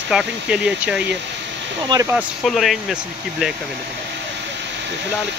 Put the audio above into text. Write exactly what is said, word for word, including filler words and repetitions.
Cotton के लिए चाहिए तो हमारे पास फुल रेंज में silkie black available है। तो फिलहाल।